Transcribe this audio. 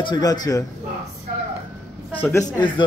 Gotcha, gotcha. So this is the